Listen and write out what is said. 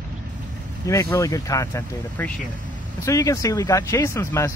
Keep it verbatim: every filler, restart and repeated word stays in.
You make really good content, dude. Appreciate it. And so you can see we got Jason's message.